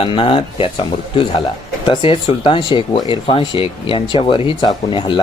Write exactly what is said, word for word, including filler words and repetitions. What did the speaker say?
त्याचा मृत्यू झाला. तसेच सुलतान शेख व इरफान शेख यांच्यावरही चाकूने हल्ला.